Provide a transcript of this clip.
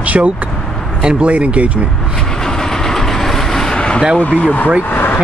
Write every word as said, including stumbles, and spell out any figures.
Choke, and blade engagement. That would be your brake.